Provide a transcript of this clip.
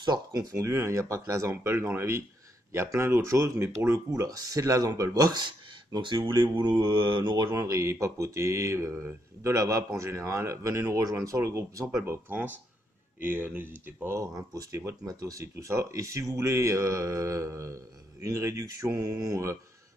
Sortes confondues, hein. Il n'y a pas que la Zample dans la vie, il y a plein d'autres choses, mais pour le coup, là, c'est de la Zamplebox. Donc si vous voulez nous rejoindre et papoter, de la vape en général, venez nous rejoindre sur le groupe Zamplebox France. Et n'hésitez pas, hein, postez votre matos et tout ça. Et si vous voulez une réduction